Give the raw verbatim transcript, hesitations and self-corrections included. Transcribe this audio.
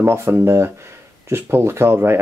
Them off and uh, just pull the cord right.